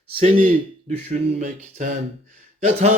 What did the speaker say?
Seni düşünmekten.